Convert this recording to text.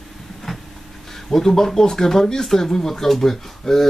Вот у Барковской барвистой вывод как бы.